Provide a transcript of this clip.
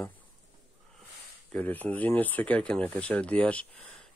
Görüyorsunuz. Yine sökerken arkadaşlar diğer